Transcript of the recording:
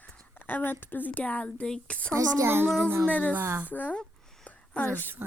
Evet, biz geldik. Salonumuz abla. Neresi? Burası.